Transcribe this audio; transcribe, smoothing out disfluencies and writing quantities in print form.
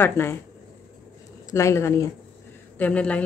काटना है, लाइन लगानी है। तो हमने लाइन।